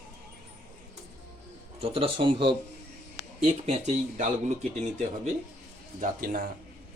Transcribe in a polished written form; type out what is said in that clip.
যতটা সম্ভব এক প্যাঁচেই ডালগুলো কেটে নিতে হবে, যাতে না।